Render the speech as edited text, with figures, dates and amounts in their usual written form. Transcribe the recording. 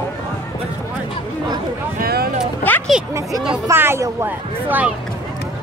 Y'all keep missing the fireworks, like.